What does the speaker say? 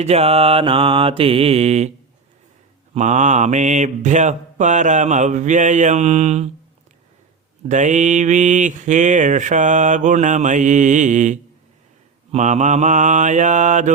జానాతి మామేభ్యః పరమవ్యయం. దైవీ హ్యేషా గుణమయీ మమ మాయా.